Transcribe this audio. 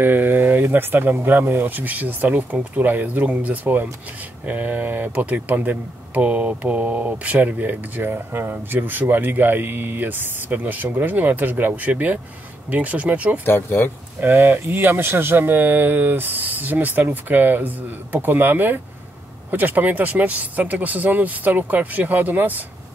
Jednak stawiam, gramy oczywiście ze Stalówką, która jest drugim zespołem po tej pandemii, po przerwie, gdzie ruszyła liga i jest z pewnością groźnym, ale też gra u siebie większość meczów. Tak, tak. I ja myślę, że my Stalówkę pokonamy. Chociaż pamiętasz mecz z tamtego sezonu, Stalówka jak przyjechała do nas?